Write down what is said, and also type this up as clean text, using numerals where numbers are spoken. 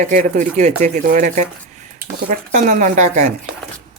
ഒക്കെ എടുത്ത് ഉരുക്കി വെച്ചേക്ക്. ഇതുപോലെയൊക്കെ നമുക്ക് പെട്ടെന്നൊന്ന് ഉണ്ടാക്കാൻ.